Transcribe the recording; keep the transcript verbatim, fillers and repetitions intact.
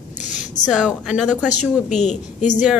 So another question would be, is there